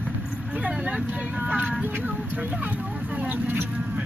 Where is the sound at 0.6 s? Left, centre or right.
Right.